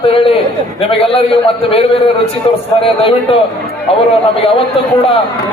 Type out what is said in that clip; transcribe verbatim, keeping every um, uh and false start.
ಹೇಳಿ ನಿಮಗೆಲ್ಲರಿಗೂ ಮತ್ತೆ ಬೇರೆ ಬೇರೆ ರುಚಿ ತೋರಿಸ್ತಾರೆ. ದಯವಿಟ್ಟು ಅವರು ನಮಗೆ ಯಾವತ್ತೂ ಕೂಡ.